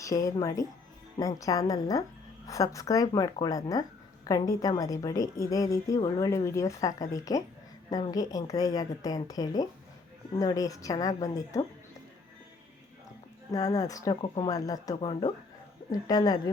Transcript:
Share ಮಾಡಿ, ನನ್ನ ಚಾನಲ್ನ ಸಬ್ಸ್ಕ್ರೈಬ್ ಮಾಡ್ಕೊಳ್ಳೋದನ್ನ ಖಂಡಿತ ಮರಿಬೇಡಿ. ಇದೇ ರೀತಿ ಒಳ್ಳೊಳ್ಳೆ ವಿಡಿಯೋಸ್ ಹಾಕೋದಕ್ಕೆ ನಮಗೆ ಎಂಕರೇಜ್ ಆಗುತ್ತೆ ಅಂಥೇಳಿ. ನೋಡಿ, ಎಷ್ಟು ಚೆನ್ನಾಗಿ ಬಂದಿತ್ತು. ನಾನು ಅರಿಶಿನ ಕುಂಕುಮ ಎಲ್ಲ ತೊಗೊಂಡು ರಿಟರ್ನ್ ಆದ್ವಿ.